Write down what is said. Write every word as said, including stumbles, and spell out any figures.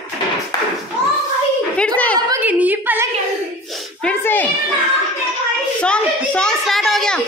फिर से, फिर से song song start हो गया।